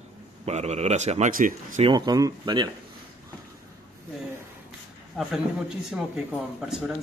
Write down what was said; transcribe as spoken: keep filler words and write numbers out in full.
Bárbaro, gracias, Maxi. Seguimos con Daniel. Eh, aprendí muchísimo que con perseverancia.